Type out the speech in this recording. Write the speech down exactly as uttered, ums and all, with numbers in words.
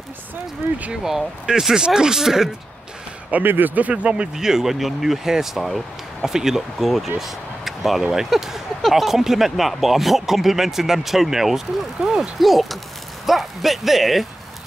You're so rude, you are. It's disgusting. So rude. I mean, there's nothing wrong with you and your new hairstyle. I think you look gorgeous, by the way. I'll compliment that, but I'm not complimenting them toenails. You look good. Look, that bit there.